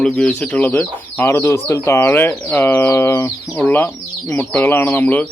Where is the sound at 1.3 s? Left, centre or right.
Left.